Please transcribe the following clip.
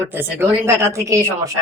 উঠতেছে, ডোর ইনভার্টার থেকে এই সমস্যা।